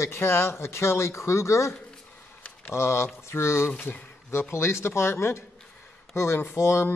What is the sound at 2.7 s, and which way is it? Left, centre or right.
A man's voice, left.